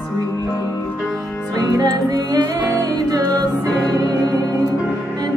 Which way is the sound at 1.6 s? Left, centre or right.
Right.